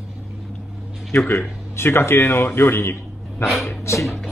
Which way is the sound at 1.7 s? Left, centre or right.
Left.